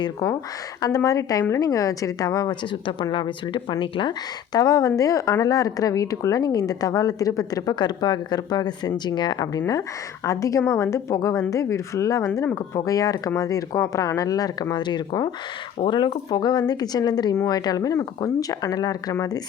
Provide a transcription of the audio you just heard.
இருக்கும். அந்த மாதிரி டைமில் நீங்கள் சரி தவா வச்சு சுத்தம் பண்ணலாம் அப்படின்னு சொல்லிட்டு பண்ணிக்கலாம். தவா வந்து அனலாக இருக்கிற வீட்டுக்குள்ளே நீங்கள் இந்த தவாவில் திருப்ப திருப்ப கருப்பாக கருப்பாக செஞ்சிங்க அப்படின்னா அதிகமாக வந்து புகை வந்து வீடு ஃபுல்லாக வந்து நமக்கு புகையாக இருக்க மாதிரி இருக்கும். அப்புறம் அனலாக இருக்க மாதிரி இருக்கும். ஓரளவுக்கு புகை வந்து கிச்சன்லேருந்து ரிமூவ் ஆகிட்டாலுமே நமக்கு கொஞ்சம் அனலாக இருக்கிற மாதிரி.